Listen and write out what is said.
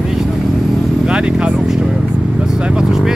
Nicht radikal umsteuern. Das ist einfach zu spät.